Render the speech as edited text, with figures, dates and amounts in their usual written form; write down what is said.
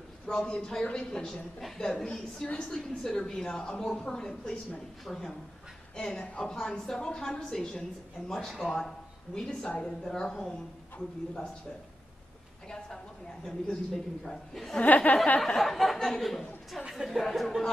Throughout the entire vacation that we seriously consider being a more permanent placement for him. And upon several conversations and much thought, we decided that our home would be the best fit. I gotta stop looking at him because he's making me cry. In a good way.